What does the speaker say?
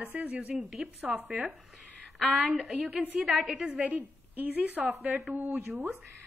Using DEAP software, and you can see that it is very easy software to use.